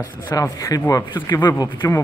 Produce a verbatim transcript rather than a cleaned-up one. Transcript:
Саранский хоккейбол все-таки выбыл. Почему?